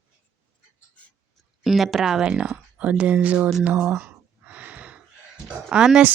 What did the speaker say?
Неправильно. Один з одного. А не.